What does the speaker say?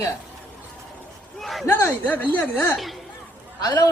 என்னடா இது வெள்ளையாகுது? அதெல்லாம்.